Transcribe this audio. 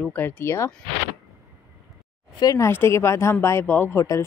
कर दिया। फिर नाश्ते के बाद हम by walk hotel.